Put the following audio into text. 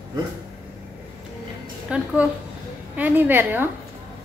Huh? Don't go anywhere, yo.